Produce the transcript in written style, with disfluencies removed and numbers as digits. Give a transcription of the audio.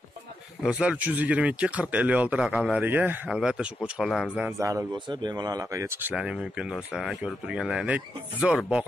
Do'stlar, 322 40 56 raqamlariga albatta shu qo'chqorlarimizdan zarur bo'lsa, bemalol aloqaga chiqishlaring mumkin do'stlar. Ko'rib turganlaringdek zo'r.